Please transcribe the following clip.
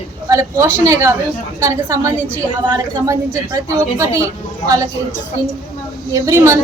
వాళ్ళ పోషణే కాదు, తనకి సంబంధించి వాళ్ళకి సంబంధించిన ప్రతి ఒక్కటి వాళ్ళకి ఎవ్రీ మంత్.